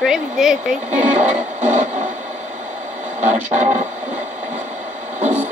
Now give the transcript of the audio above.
Great day, thank you.